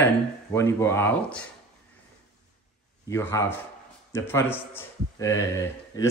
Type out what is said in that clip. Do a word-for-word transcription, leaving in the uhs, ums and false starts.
Then when you go out, you have the first uh, the.